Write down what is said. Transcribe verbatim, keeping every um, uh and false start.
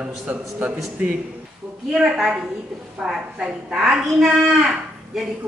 Ustaz statistik. Kukira tadi itu, Pak, tagi-tagi, Nak. Jadi.